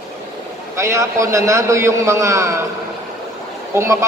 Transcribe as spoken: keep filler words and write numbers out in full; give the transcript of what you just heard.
Kaya po nanalo yung mga, kung mapa